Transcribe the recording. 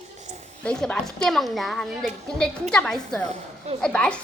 왜 이렇게 맛있게 먹냐 하는데 근데 진짜 맛있어요. 아니, 맛있.